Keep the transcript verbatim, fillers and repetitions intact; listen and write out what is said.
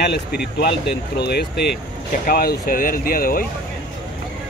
Espiritual dentro de este que acaba de suceder el día de hoy.